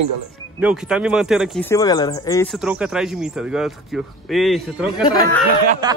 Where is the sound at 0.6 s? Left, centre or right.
Centre.